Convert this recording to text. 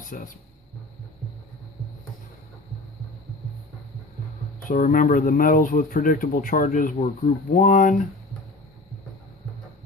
Assessment. So remember, the metals with predictable charges were group 1.